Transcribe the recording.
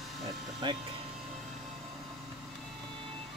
At the back.